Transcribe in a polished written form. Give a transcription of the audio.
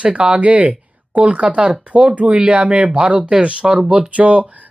আগে কলকাতার ফোর্ট উইলিয়ামে ভারতের সর্বোচ্চ